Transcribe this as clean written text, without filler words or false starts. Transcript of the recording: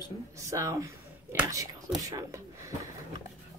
So, yeah, she calls them shrimp.